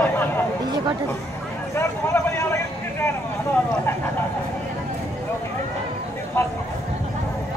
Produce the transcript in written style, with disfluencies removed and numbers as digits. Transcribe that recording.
Sir, तुम्हाला पण यावं लागेल.